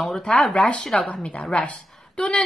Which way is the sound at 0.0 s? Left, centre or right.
Centre.